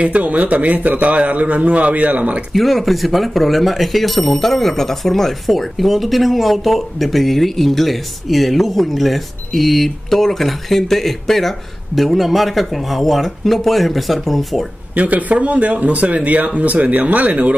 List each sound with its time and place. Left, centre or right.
0.0 s a man's voice: right
2.5 s speech: centre
15.0 s a man's voice: right